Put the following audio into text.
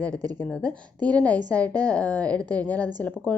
ചെയ്തെടുത്തിരിക്കുന്നത്. തീരെ നൈസായിട്ട് എടുത്തു കഴിഞ്ഞാൽ അത് ചിലപ്പോൾ